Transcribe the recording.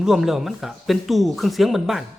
รวมแล้วมันก็เป็นตู้เครื่องเสียงบ้านๆ